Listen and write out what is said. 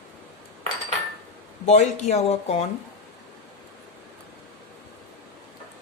Boil किया हुआ corn.